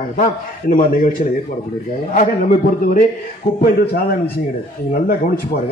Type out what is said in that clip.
தான் இந்த மாதிரி நிகழ்ச்சியில் ஏற்பாடு பண்ணியிருக்காங்க. ஆக நம்மை பொறுத்தவரை குப்பை என்று சாதாரண விஷயம் கிடையாது. நீங்கள் நல்லா கவனிச்சு பாருங்க.